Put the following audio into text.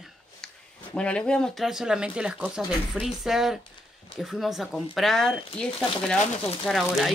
Bueno, les voy a mostrar solamente las cosas del freezer que fuimos a comprar. Y esta porque la vamos a usar ahora.